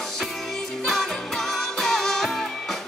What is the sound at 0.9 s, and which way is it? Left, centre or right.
Music, centre.